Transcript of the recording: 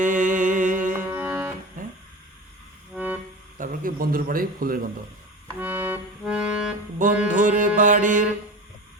হ্যাঁ, তারপর কি বন্ধুর বাড়ির ফুলের গন্ধ, বন্ধুর বাড়ির।